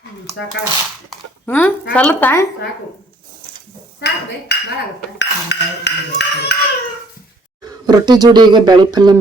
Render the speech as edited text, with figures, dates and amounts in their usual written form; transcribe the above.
ಸಾಕ. ಹ್ಞೂ, ಸಲ್ಲತ್ತಾ? ಸಾಕು ಸಾಕು ಬೇ, ಭಾಳ ಆಗುತ್ತೆ. ರೊಟ್ಟಿ ಜೋಡಿ ಈಗ ಬ್ಯಾಳಿ ಪಲ್ಯ.